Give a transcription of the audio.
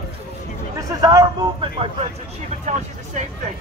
This is our movement, my friends, and Shiva tells you the same thing.